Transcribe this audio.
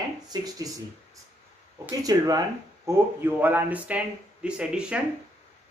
66. Okay children, hope you all understand this addition.